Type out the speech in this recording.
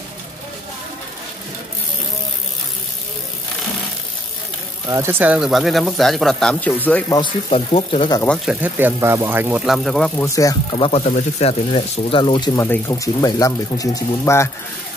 Chiếc xe đang được bán bên em mức giá chỉ có là 8,5 triệu, bao ship toàn quốc cho tất cả các bác chuyển hết tiền và bảo hành 1 năm cho các bác mua xe. Các bác quan tâm đến chiếc xe thì liên hệ số Zalo trên màn hình 0975 709 943.